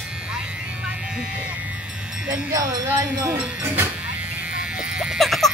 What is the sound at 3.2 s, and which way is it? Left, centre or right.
Speech, centre.